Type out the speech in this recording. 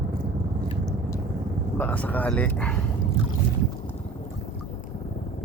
Baka sakali.